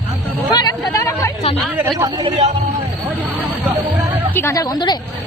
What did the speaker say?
কি গাঁজার গন্ধ রে।